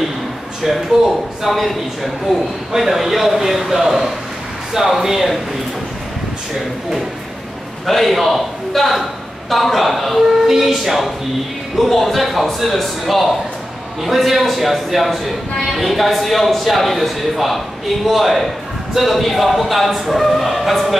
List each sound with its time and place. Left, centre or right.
0.9 s speech: right
1.5 s a man's voice: centre
2.8 s a man's voice: centre
7.8 s a man's voice: centre